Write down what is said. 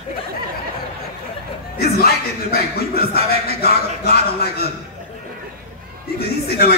It's lightning in the back. But you better stop acting that God don't like ugly. He's sitting there like,